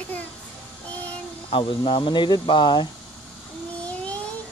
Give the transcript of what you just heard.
And I was nominated by Mimi.